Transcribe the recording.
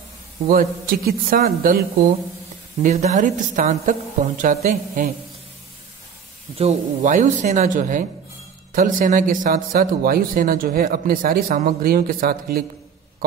व चिकित्सा दल को निर्धारित स्थान तक पहुंचाते हैं। जो वायुसेना जो है, थल सेना के साथ साथ वायुसेना जो है अपने सारी सामग्रियों के साथ, हेलीकॉप्टर।